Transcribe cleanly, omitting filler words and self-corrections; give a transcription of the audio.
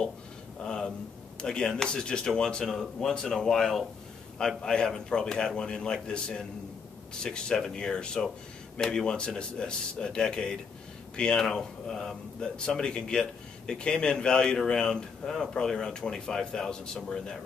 Again, this is just a once in a while. I haven't probably had one in like this in 6-7 years, so maybe once in a decade piano that somebody can get. It came in valued around probably around 25,000, somewhere in that